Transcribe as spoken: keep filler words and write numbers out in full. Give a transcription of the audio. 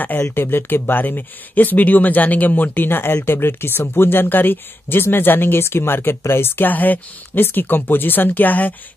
L tablet के बारे में। इस वीडियो में जानेंगे मोंटीना एल टेबलेट की संपूर्ण जानकारी, जिसमें जानेंगे इसकी मार्केट प्राइस क्या है, इसकी कंपोजिशन क्या है,